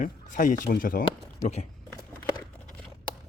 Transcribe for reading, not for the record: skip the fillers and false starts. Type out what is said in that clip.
사이에 집어넣으셔서 이렇게.